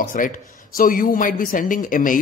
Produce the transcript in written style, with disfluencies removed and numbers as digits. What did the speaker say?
right? So you might be sending a mail.